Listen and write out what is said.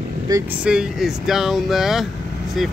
Big C is down there. See if